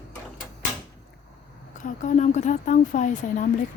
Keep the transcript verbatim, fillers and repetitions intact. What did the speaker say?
ค่ะก็นำกระทะตั้งไฟใส่น้ำเล็ก